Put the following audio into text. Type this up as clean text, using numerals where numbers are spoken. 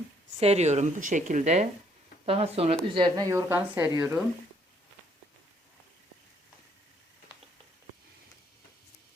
Seriyorum bu şekilde. Daha sonra üzerine yorganı seriyorum.